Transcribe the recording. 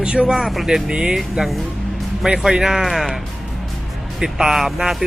เชื่อว่าประเด็นนี้ยัง ไม่ค่อยน่า ติดตามน่า